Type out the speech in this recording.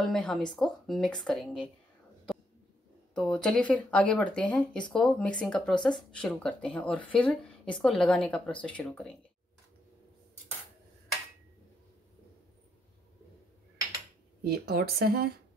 में हम इसको मिक्स करेंगे। तो चलिए फिर आगे बढ़ते हैं, इसको मिक्सिंग का प्रोसेस शुरू करते हैं और फिर इसको लगाने का प्रोसेस शुरू करेंगे। ये ओट्स हैं।